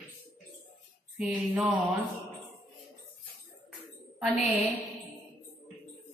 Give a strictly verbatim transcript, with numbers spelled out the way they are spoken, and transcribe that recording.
Field નોંધ અને.